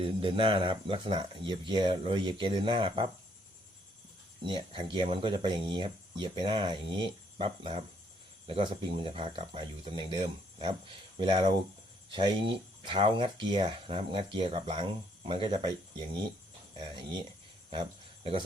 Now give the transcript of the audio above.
เดินหน้านะครับ ลักษณะเหยียบเกียร์เราเหยียบเกียร์เดินหน้าปั๊บ เนี่ยคันเกียร์มันก็จะไปอย่างนี้ครับเหยียบไปหน้าอย่างนี้ปั๊บนะครับ แล้วก็สปริงมันจะพากลับมาอยู่ตำแหน่งเดิมนะครับ เวลาเราใช้เท้างัดเกียร์นะครับ งัดเกียร์กลับหลัง มันก็จะไปอย่างนี้อย่างนี้นะครับ แล้วก็